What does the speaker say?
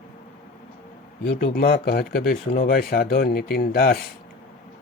યુટ્યુબમાં કહત કબીર સુનોભાઈ સાધો નીતિન દાસ.